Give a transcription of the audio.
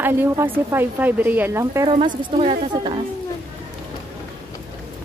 Aliw kasi 5-5 riyal lang. Pero mas gusto ko yata sa taas.